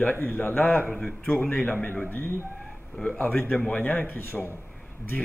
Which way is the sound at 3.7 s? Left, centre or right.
Left.